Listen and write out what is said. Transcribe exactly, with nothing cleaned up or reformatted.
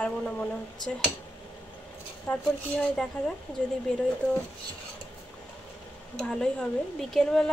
পারবো না মনে হচ্ছে। তারপর কি হয় দেখা যাক, যদি বেরোই তো ভালোই হবে। বিকেলবেলা।